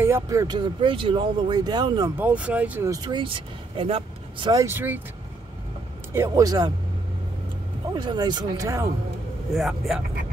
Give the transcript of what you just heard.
Up here to the bridge and all the way down on both sides of the streets and up side street. It was a nice little town. Yeah.